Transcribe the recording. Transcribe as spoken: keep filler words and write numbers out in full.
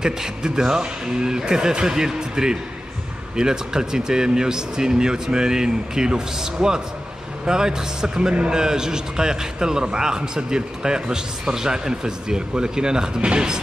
كتحددها الكثافة ديال التدريب. الا تقلتي انت مية وستين مية وثمانين كيلو في ال squat، راه غيتخصك من جوج دقائق حتى لأربعة خمسة ديال الدقائق باش تسترجع الانفاس ديالك. ولكن أنا خدمت غير.